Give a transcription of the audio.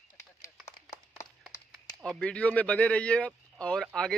और वीडियो में बने रहिए और आगे।